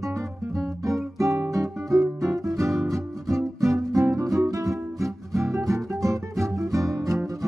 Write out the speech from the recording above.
(no speech)